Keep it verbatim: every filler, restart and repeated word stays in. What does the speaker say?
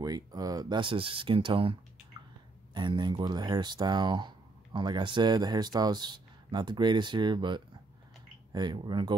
Wait, uh, that's his skin tone. And then go to the hairstyle. Uh, like I said, the hairstyle is not the greatest here, but hey, we're gonna go.